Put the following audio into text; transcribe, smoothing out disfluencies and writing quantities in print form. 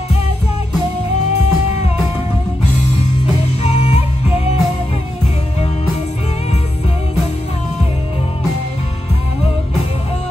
As I can. Sit back and relax. This is my life. I hope you.